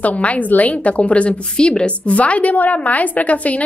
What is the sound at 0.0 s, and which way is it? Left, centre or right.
A woman's voice, left.